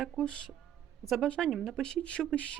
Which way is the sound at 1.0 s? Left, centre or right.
Centre.